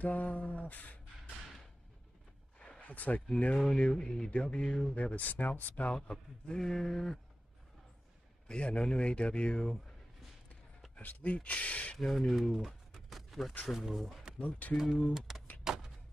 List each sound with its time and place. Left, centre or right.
0.0 s a sound: left
2.9 s speech: left
3.5 s a man's voice: centre
4.9 s speech: left
5.9 s speech: centre
8.5 s a man's voice: left
11.0 s a man's voice: left
12.0 s speech: centre
12.4 s a sound: centre
13.7 s speech: centre
14.4 s a man's voice: left
15.1 s speech: centre
15.6 s a sound: centre